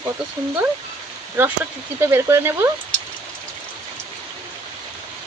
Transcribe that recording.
কত সুন্দর রসটা চিপে বের করে নেব।